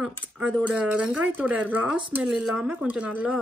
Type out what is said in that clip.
அதோட வெங்காயத்தோட raw smell இல்லாமல் கொஞ்சம் நல்லா.